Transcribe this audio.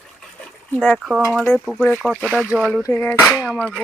দেখো আমাদের পুকুরে কতটা জল উঠে গেছে। আমার।